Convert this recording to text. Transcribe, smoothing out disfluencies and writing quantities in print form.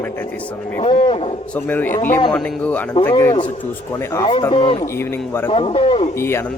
అయితే ఇస్తుంది మీకు. సో మీరు early morning Anantagiri hills చూసుకొని ఆఫ్టర్నూన్ ఈవినింగ్ వరకు ఈ